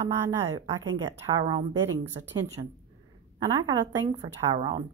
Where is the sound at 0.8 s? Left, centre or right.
Centre.